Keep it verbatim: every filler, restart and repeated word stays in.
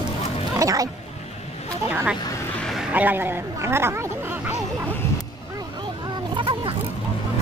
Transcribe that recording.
Cái nhỏ đi. Cái nhỏ thôi. Rồi, rồi, rồi, rồi. Ăn hết đâu.